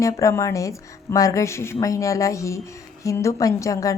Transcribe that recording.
महिन्याप्रमाणेच Margashirsha महिन्यालाही Hindu पंचांगा.